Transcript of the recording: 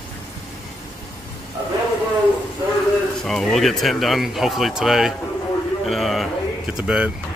So we'll get tent done hopefully today and get to bed.